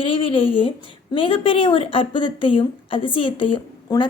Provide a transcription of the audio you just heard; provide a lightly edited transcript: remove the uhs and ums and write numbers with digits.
விரைவிலேயே மிகப்பெரிய ஒரு அற்புதத்தையும் அதிசயத்தையும் உனக்கு.